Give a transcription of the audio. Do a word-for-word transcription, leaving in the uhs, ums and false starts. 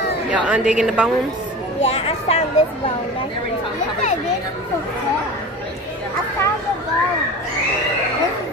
Y'all undigging the bones? Yeah, I found this bone. Look at this. I found the bone. This is